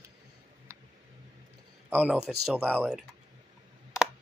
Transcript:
I don't know if it's still valid.